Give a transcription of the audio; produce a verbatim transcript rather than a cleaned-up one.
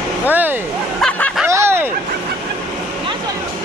Hey! Hey!